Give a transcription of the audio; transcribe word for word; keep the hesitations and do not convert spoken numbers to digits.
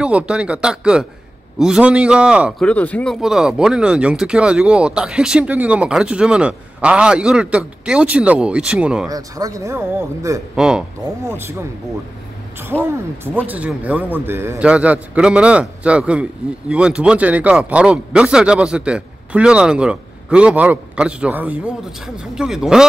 필요가 없다니까. 딱 그 우선이가 그래도 생각보다 머리는 영특해가지고 딱 핵심적인 것만 가르쳐주면은 아 이거를 딱 깨우친다고 이 친구는. 네, 잘하긴 해요. 근데 어. 너무 지금 뭐 처음 두 번째 지금 배우는 건데. 자, 자, 그러면은 자, 그럼 이, 이번 두 번째니까 바로 멱살 잡았을 때 풀려나는 거로 그거 바로 가르쳐줘. 아, 이모부도 참 성격이 너무. 어?